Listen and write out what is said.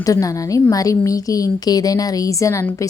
అంటున్నానని. మరి మీకు ఇంకేదైనా రీజన్ అనిపిస్తే.